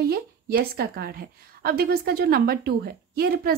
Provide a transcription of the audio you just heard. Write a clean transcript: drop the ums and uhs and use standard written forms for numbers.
ये यस का कार्ड है। अब देखो इसका जो नंबर 2 है ये रिप्रेजेंट।